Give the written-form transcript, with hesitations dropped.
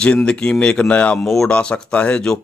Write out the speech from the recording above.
जिंदगी में एक नया मोड़ आ सकता है जो।